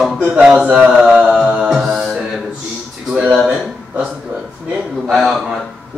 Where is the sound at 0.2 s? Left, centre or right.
Centre.